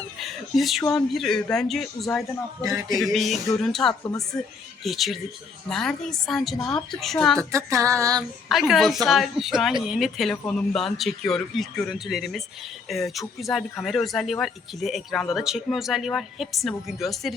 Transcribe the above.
Biz şu an bir bence uzaydan atladık gibi bir görüntü atlaması geçirdik. Neredeyiz sence? Ne yaptık şu an? Ta ta tan. Arkadaşlar, şu an yeni telefonumdan çekiyorum ilk görüntülerimiz. Çok güzel bir kamera özelliği var. İkili ekranda da çekme özelliği var. Hepsini bugün göstereceğim.